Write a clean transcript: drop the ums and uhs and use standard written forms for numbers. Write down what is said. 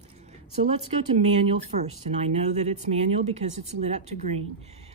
So let's go to manual first, and I know that it's manual because it's lit up to green.